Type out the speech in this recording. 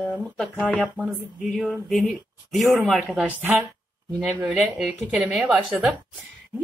Mutlaka yapmanızı diliyorum arkadaşlar. Yine böyle kekelemeye başladım.